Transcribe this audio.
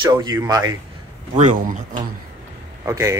Show you my room. Okay.